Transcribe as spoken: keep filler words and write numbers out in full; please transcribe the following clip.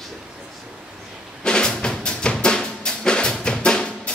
(no speech)